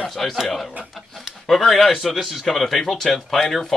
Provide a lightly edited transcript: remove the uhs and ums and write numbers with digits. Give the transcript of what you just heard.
I see how that works. Well, very nice. So this is coming up April 10th, Pioneer Farm.